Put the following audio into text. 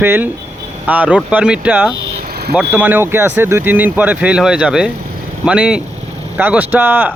Fail, আর road পারমিটটা বর্তমানে ওকে আছে, 2-3 দিন পরে ফেল হয়ে যাবে। মানে কাগজটা।